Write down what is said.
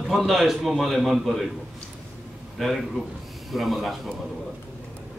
सबभन्दा यसमा मलाई मन परेको डाइरेक्टरको कुरामा लास्टमा भनौँला।